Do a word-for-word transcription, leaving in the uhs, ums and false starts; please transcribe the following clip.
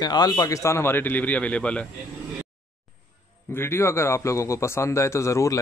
हैं। आल पाकिस्तान हमारी delivery available है। वीडियो अगर आप लोगों को पसंद आए तो ज़रूर।